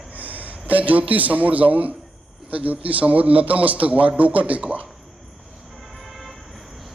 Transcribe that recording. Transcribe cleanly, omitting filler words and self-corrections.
त्या ज्योतीसमोर जाऊन त्या ज्योतीसमोर नतमस्तक व्हा, डोकं टेकवा.